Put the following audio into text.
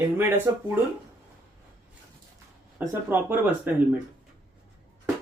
Helmet असं पुढून असं प्रॉपर बसतं हेल्मेट.